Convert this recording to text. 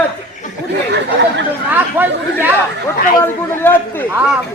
கோழி குடிங்க. குற்றவாளி கூண்டில் ஏத்தி.